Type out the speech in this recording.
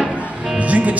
You could.